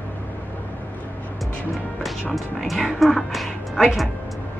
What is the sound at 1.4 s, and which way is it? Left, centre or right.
Speech, centre.